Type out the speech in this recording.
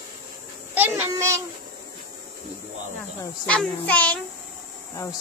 Tên mà meng. Tăm seng.